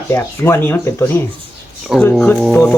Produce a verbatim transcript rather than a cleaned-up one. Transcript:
แปดงวดนี้มันเป็นตัวนี้ โอ้ คือคือตัว